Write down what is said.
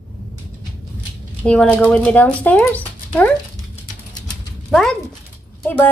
Do you wanna go with me downstairs? Huh? Bud? Hey, Bud.